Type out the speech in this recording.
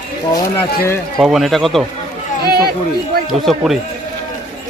পবন আছে। পবন, এটা কত? 220। 220।